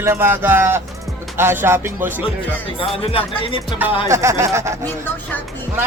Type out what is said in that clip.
Nila mag shopping, boys and girls. Ano lang, nainip sa bahay. Window shopping.